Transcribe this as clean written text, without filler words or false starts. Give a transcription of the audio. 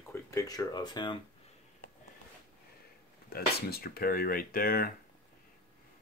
Quick picture of him. That's Mr. Perry right there.